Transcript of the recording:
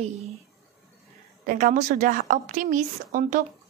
Dan kamu sudah optimis untuk